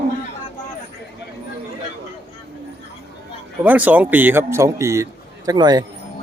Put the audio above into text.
ประมาณ2 ปีครับ2 ปีจักหน่อย